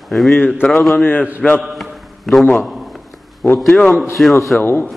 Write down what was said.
Еми, трябва да ни е свят дома. Отивам си на село.